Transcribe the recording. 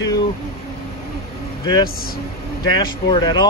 To this dashboard at all.